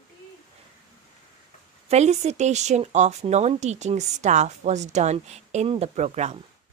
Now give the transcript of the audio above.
Felicitation of non-teaching staff was done in the program.